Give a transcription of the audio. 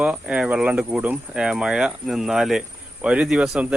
വെള്ളം കൂടും. മഴ നിന്നാല് ഒരു ദിവസം.